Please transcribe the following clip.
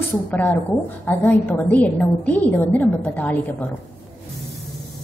சூப்பராக இருக்கும். அதுதான் இப்போ வந்து எண்ணெய் ஊற்றி இதை வந்து நம்ம இப்போ தாளிக்க போகிறோம்.